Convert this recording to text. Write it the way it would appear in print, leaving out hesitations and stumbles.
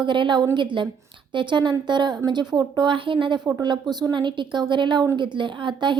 वगैरे लावून घेतलं. त्याच्यानंतर म्हणजे फोटो आहे ना, त्या फोटोला पुसून आणि टिक्का वगैरे लावून घेतलं. आता.